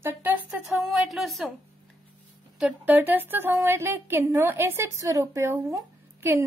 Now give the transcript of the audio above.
તટસ્થ થવું એટલું શું? તો તટસ્થ થવું એટલે કે ન એસિડ સ્વરૂપે હોવું કે.